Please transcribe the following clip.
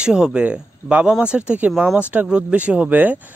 হবে, বাবা মাছের থেকে মা মাছটা গ্রোথ বেশি হবে।